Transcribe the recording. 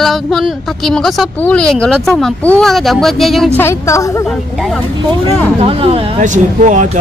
Là mình ta kiếm mà có số bú liền, gọi là cho mà bú cái chẳng bữa chơi dùng trái to. Cái gì bú.